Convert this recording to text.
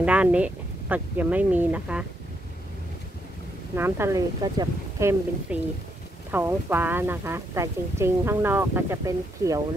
ด้านนี้ตึกยังไม่มีนะคะ น้ำทะเลก็จะเข้มเป็นสีท้องฟ้านะคะ แต่จริงๆข้างนอกก็จะเป็นเขียว